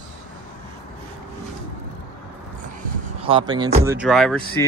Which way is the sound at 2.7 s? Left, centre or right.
Centre.